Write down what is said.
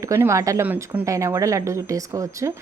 పెట్టుకొని వాటర్లో ముంచుకుంటే అయినా కూడా లడ్డు చుట్టేసుకోవచ్చు.